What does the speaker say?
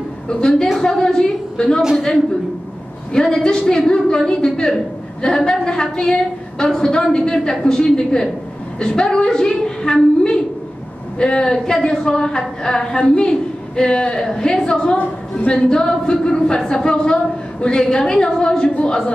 Gundê xwe de jî bi nav û deng bû. Yanî tiştê ku kanî dikir, li hember neheqiyê berxwedan dikir, tekoşîn dikir. Ji ber wê jî hemî kedê xwe, hemî hêza xwe min da fikir û felsefa xwe û lêgerîna xwe ji bo azadiyê.